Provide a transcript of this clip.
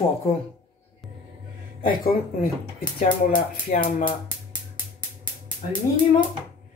Fuoco. Ecco, mettiamo la fiamma al minimo.